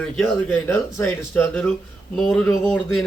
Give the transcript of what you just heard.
അത് കഴിഞ്ഞാൽ side stand ഒരു 100 രൂപ കൊടുത്ത്.